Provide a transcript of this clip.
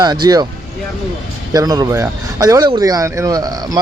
ஜியோ 200 ரூபாயா? அது எவ்வளோ கொடுத்தீங்க?